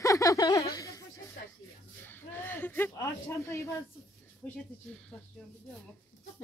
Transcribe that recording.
Ya bir de poşet taşıyor. Aa, çantayı ben poşet için taşıyorum biliyor musun?